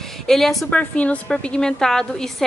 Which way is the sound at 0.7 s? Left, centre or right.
Centre.